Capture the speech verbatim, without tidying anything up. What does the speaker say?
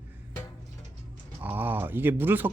아, 이게 물을 섞.